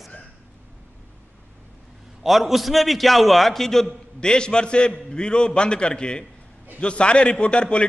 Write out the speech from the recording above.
और उसमें भी क्या हुआ कि जो देश भर से ब्यूरो बंद करके जो सारे रिपोर्टर।